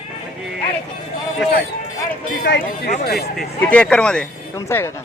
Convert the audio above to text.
किती एकरमध्ये तुमचा आहे का?